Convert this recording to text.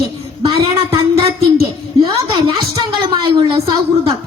ഭരണതന്ത്രത്തിന്റെ, ലോകരാഷ്ട്രങ്ങളുമായുള്ള സൗഹൃദം.